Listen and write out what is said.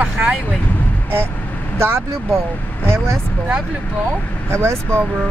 Highway. É W Ball. É West Ball. W Ball? É West Ball.